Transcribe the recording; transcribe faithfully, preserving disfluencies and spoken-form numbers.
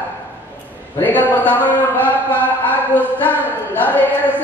Peringkat pertama Bapak Agus Chan dari R C.